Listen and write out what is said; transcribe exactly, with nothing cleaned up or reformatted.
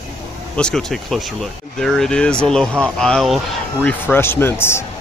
Let's go take a closer look. There it is, Aloha Isle Refreshments.